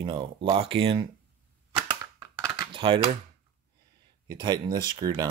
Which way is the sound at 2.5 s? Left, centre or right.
Right.